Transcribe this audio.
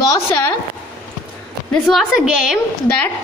This was a game that